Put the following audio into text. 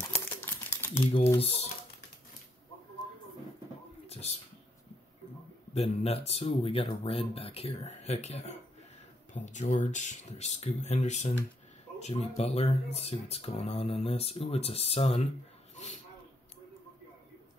Eagles. Just been nuts. Ooh, we got a red back here. Heck yeah. Paul George. There's Scoot Henderson. Jimmy Butler. Let's see what's going on on this. Ooh, it's a Sun.